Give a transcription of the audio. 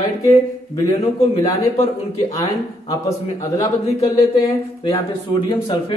के विलयनों को मिलाने पर उनके आयन आपस में अदला बदली कर लेते हैं। तो यहाँ पे सोडियम सल्फेट।